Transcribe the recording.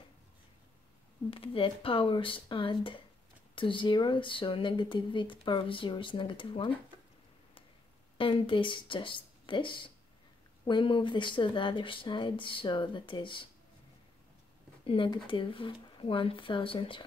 The powers add to 0, so negative e to the power of 0 is negative 1. And this is just this. We move this to the other side, so that is negative 1,000.